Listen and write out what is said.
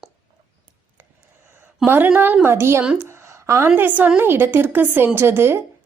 மறுநாள் மதியம் ஆந்தை சொன்ன இடத்திற்கு சென்றது.